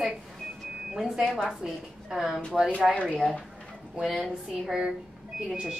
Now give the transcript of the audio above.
Sick Wednesday of last week, bloody diarrhea. Went in to see her pediatrician.